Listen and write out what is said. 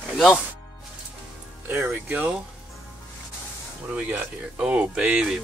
There we go. There we go. What do we got here? Oh, baby.